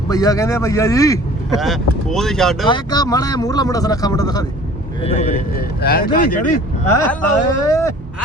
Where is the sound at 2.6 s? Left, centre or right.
Centre.